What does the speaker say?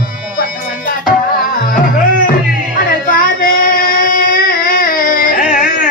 Atal பார்வே.